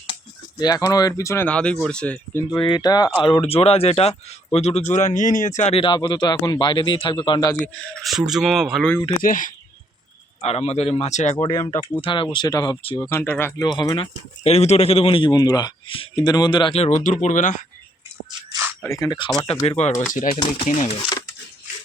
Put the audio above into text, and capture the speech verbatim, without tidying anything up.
এ এখনও এর পিছনে ধাঁধাই করছে, কিন্তু এটা আর ওর জোড়া যেটা, ওই দুটো জোড়া নিয়ে নিয়েছে। আর এটা আপাতত এখন বাইরে দিয়েই থাকবে, কারণ আজকে সূর্য মামা ভালোই উঠেছে। আর আমাদের মাছের অ্যাকোয়ারিয়ামটা কোথায় রাখবো সেটা ভাবছি, ওখানটা রাখলেও হবে না, এর ভিতরে রেখে দেবো নাকি বন্ধুরা? কিন্তু এর মধ্যে রাখলে রোদ্দুর পড়বে না। আর এখানটা খাবারটা বের করা রয়েছে, এটা এখান থেকে খেয়ে নেবে।